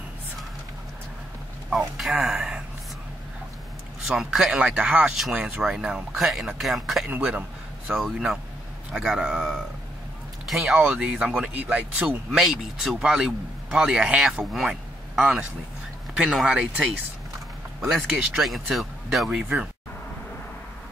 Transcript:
All kinds. So I'm cutting like the Hodge twins right now. I'm cutting, okay? I'm cutting with them. So, you know, I gotta, can't all of these. I'm gonna eat like two, maybe two, probably a half of one, honestly, depending on how they taste. But let's get straight into the review.